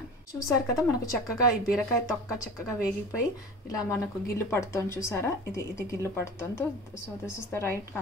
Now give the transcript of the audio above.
చూసారు కదా, మనకు చక్కగా ఈ బీరకాయ తొక్క చక్కగా వేగిపోయి ఇలా మనకు గిల్లు పడుతుంది చూసారా, ఇది గిల్లు పడుతుంది. So this is the right.